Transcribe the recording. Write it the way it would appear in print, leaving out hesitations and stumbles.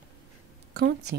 Continue.